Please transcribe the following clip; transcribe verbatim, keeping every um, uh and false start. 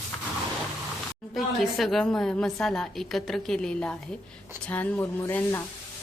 पैकी सगळं म मसाला एकत्र केलेला आहे. छान मुरमुऱ्यांना.